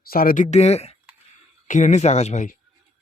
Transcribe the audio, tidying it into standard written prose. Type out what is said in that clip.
চারিদিক দিয়ে ঘিরে নিছে আকাশ ভাই।